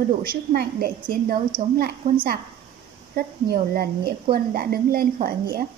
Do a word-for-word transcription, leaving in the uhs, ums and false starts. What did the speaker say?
Đủ sức mạnh để chiến đấu chống lại quân giặc. Rất nhiều lần nghĩa quân đã đứng lên khởi nghĩa.